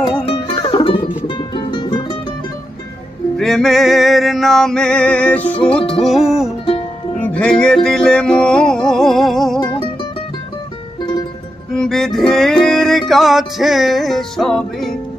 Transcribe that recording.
প্রেমের নামে শুধু ভেঙে দিলে মন, বিধির কাছে সবই।